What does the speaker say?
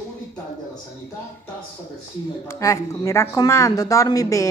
Ecco, mi raccomando, dormi bene.